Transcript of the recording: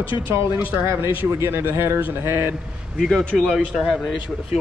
Too tall, then you start having an issue with getting into the headers and the head. If you go too low, you start having an issue with the fuel.